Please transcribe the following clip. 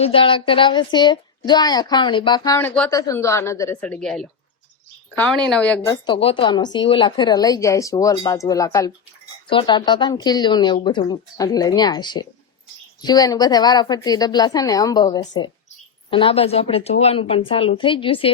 ઉજાળા કરાવે છે. જો અહીંયા ખાવણી, બા ખાવણી ગોતે છે ને, જો આ નજરે સડી ગયા. ખાવણી નો એક દસ્તો ગોતવાનો છે, ઈ ઓલા ફેરે લઈ જાય છે ઓલ બાજુ, ઓલા કાલ ચોટાડતા હતા ને ખીલ્યું ને એવું બધું, એટલે ન્યા હશે. શિવાની બધા વારા ફરતી ડબલા છે ને અંબવે છે. અને આ બાજુ આપણે ધોવાનું પણ ચાલુ થઈ ગયું છે.